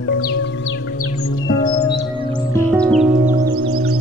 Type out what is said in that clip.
(no speech)